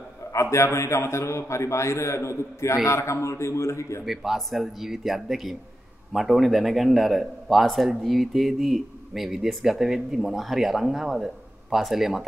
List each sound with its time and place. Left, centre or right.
0.3 s a man's voice: left
4.0 s a man's voice: centre